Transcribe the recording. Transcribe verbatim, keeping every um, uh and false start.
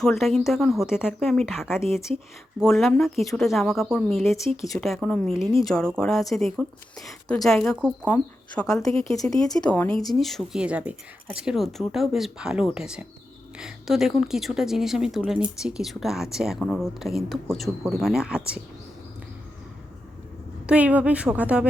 ঝোলটা কিন্তু এখন হতে থাকবে, আমি ঢাকা দিয়েছি। বললাম না কিছুটা জামা কাপড় মিলেছি, কিছুটা এখনও মিলিনি, জড়ো করা আছে দেখুন। তো জায়গা খুব কম, সকাল থেকে কেচে দিয়েছি তো অনেক জিনিস শুকিয়ে যাবে। আজকে রোদ্রুটাও বেশ ভালো উঠেছে। তো দেখুন কিছুটা জিনিস আমি তুলে নিচ্ছি, কিছুটা আছে এখনও, রোদটা কিন্তু প্রচুর পরিমাণে আছে। তো এইভাবেই শোকাতে হবে।